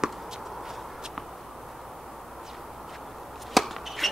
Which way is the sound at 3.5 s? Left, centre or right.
Centre.